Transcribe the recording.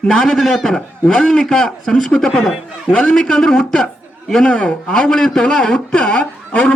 ನಾರದರು ಹೇಳ್ತಾರ, ವಲ್ಮಿಕ ಸಂಸ್ಕೃತ ಪದ. ವಲ್ಮಿಕ ಅಂದ್ರೆ ಹುತ್ತ, ಏನು ಹಾವುಗಳು ಇರ್ತಾವಲ್ಲ, ಆ ಹುತ್ತ ಅವ್ರು.